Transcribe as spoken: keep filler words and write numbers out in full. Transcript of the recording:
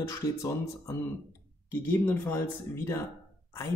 Steht sonst an gegebenenfalls wieder